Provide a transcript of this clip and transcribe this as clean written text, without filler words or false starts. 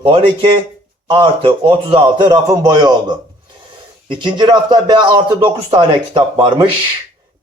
12 artı 36 rafın boyu oldu. İkinci rafta B artı 9 tane kitap varmış.